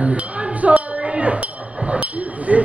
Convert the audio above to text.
I'm sorry.